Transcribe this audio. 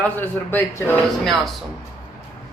Зразу зробити з м'ясом.